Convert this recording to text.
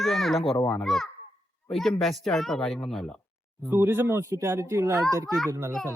എല്ലാം കുറവാണല്ലോ. അപ്പോൾ ഏറ്റവും ബെസ്റ്റ് ആയിട്ടോ കാര്യങ്ങളൊന്നുമല്ല. ടൂറിസം ഹോസ്പിറ്റാലിറ്റി ഉള്ള ആൾക്കാർക്ക് ഇതൊരു നല്ല സ്ഥലം.